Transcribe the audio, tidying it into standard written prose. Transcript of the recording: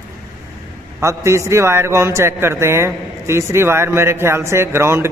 अब तीसरी वायर को हम चेक करते हैं। तीसरी वायर मेरे ख्याल से ग्राउंड।